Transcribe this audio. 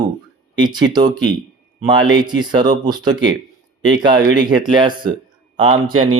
इच्छितो की मालेची सर्व पुस्तके एका वेळी घेतल्यास आमच्या.